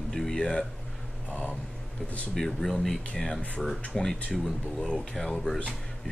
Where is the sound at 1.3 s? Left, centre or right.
Left.